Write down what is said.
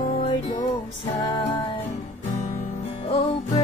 Most High. Oh,